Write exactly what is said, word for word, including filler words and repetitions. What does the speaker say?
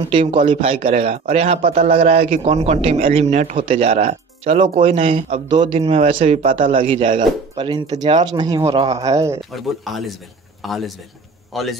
Team qualify करेगा। और यहाँ पता लग रहा है कि कौन कौन टीम एलिमिनेट होते जा रहा है। चलो कोई नहीं, अब दो दिन में वैसे भी पता लग ही जाएगा, पर इंतजार नहीं हो रहा है। और बोल all is well, all is well, all is.